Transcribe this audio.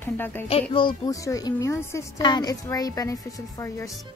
ठंडा करके। It will boost your immune system and it's very beneficial for your.